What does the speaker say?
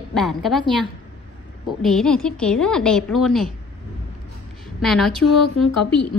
Bản các bác nha. Bộ đế này thiết kế rất là đẹp luôn này. Mà nó chưa có bị.